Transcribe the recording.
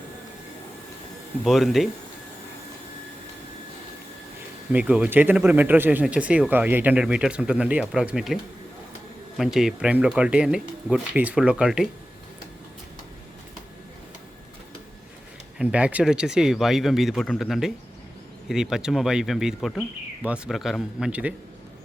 Bore ఉంది. మీకు Chaitanyapuri metro station వచ్చేసి ఒక 800 మీటర్స్ ఉంటుందండి అప్రాక్సిమేట్లీ. మంచి ప్రైమ్ లొకాలిటీ అండి, good peaceful locality. And back side వచ్చేసి వాయువ్యం వీధిపోటు ఉంటుందండి. ఇది పశ్చిమ వాయువ్యం వీధిపోటు, వాస్తు ప్రకారం మంచిది.